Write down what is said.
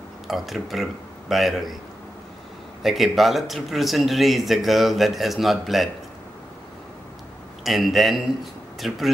Or Tripura Bhairavi. Okay, Bala Tripurasundari is the girl that has not bled. And then Tripura